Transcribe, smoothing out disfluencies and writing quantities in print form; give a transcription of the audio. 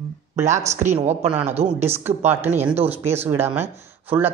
Black screen open ஆனதும் disc பாட்டுன்னு எந்த ஒரு ஸ்பேஸும் விடாமல் ஃபுல்லாக.